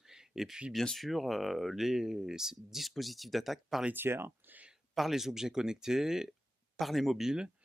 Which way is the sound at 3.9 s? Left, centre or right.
Right.